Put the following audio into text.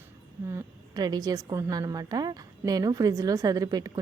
Ready చేసుకుంటున్నాను అనమాట. నేను ఫ్రిడ్జ్లో సదిరి పెట్టుకుని.